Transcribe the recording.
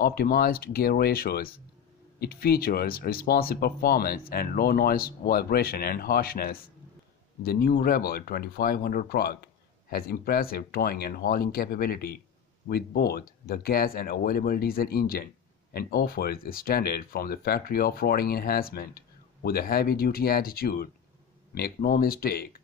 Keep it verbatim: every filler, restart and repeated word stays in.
Optimized gear ratios. It features responsive performance and low noise, vibration and harshness. The new Rebel twenty-five hundred truck has impressive towing and hauling capability with both the gas and available diesel engine, and offers a standard from the factory off-roading enhancement with a heavy-duty attitude. Make no mistake,